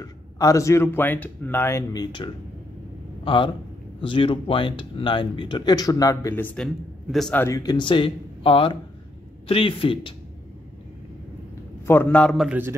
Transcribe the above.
or 0.9 meter or 0.9 meter. It should not be less than this, or you can say or 3 feet for normal residential.